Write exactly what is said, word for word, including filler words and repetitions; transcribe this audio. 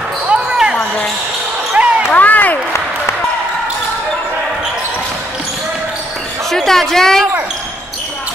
Come on, Jay. Right. Shoot that, Jay.